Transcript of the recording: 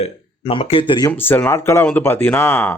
நமக்கே தெரியும், சில நாட்களாக வந்து பார்த்தீங்கன்னா